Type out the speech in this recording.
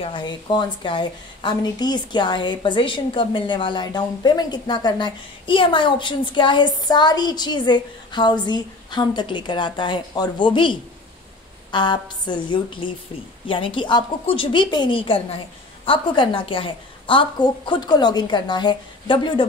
क्या है, कॉन्स क्या है, एमिनिटीज़ क्या है, पोजीशन कब मिलने वाला है, डाउन पेमेंट कितना करना है, EMI options क्या है, सारी चीज़ें हाउजी हम तक लेकर आता है और वो भी एब्सोल्युटली फ्री, यानी कि आपको कुछ भी पे नहीं करना है। आपको करना क्या है, आपको खुद को लॉगिन करना है।